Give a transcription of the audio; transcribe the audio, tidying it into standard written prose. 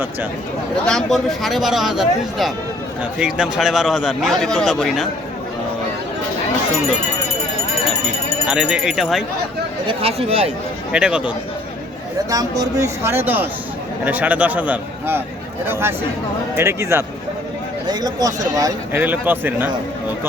বাচ্চা। এটা দাম পড়বে 12,500 ফিক্স দাম। ফিক্স দাম 12,500, নিয়তি তোতাপুরি না? ও, সুন্দর আর কি। আর এই যে এইটা ভাই? এটা খাসি ভাই। এটা কত? এটা দাম পড়বে 10.5। এটা 10,500। হ্যাঁ, এটাও খাসি। এটা কি জাত? এগুলো কসের ভাই। এটা হলো কসের না? ও।